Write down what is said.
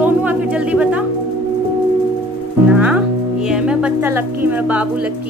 कौन हुआ फिर जल्दी बता ना। ये मैं बच्चा लक्की, मैं बाबू लक्की।